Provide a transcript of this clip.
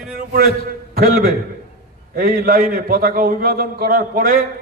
উপরে ফেলবে। এই লাইনে পতাকা অভিবাদন করার পরে।